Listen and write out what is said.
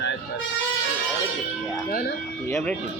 ఏం రేట్?